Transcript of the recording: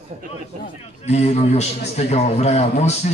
Nije nam još stigao Brian Mosi.